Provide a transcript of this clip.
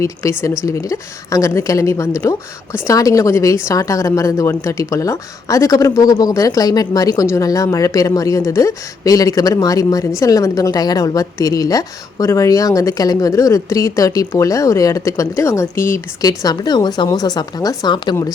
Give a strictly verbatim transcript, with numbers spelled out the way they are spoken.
வீட்டுக்கு போய் சேரணும்னு சொல்லி வேண்டிட்டு அங்கேருந்து கிளம்பி வந்துட்டோம். ஸ்டார்டிங்கில் கொஞ்சம் வெயில் ஸ்டார்ட் ஆகிற மாதிரி இருந்தது ஒன் தேர்ட்டி போலலாம். அதுக்கப்புறம் போக போக பார்த்தீங்கன்னா கிளைமேட் மாதிரி கொஞ்சம் நல்லா மழை பெய்கிற மாதிரியும் இருந்தது, வெயில் அடிக்கிற மாதிரி மாறி மாறி இருந்துச்சு. அதனால் வந்து எங்களுக்கு டயர்ட் அவ்வளோவா தெரியல. ஒரு வழியாக அங்கேருந்து கிளம்பி வந்துட்டு ஒரு த்ரீ தேர்ட்டி போல் ஒரு இடத்துக்கு வந்துட்டு அங்கே டீ பிஸ்கெட் சாப்பிட்டுட்டு அவங்க சமோசா சாப்பிட்டாங்க. சாப்பிட்டு முடிச்சு.